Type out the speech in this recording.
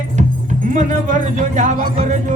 मन भरजो, जावा करजो।